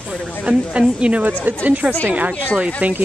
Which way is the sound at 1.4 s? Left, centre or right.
Right.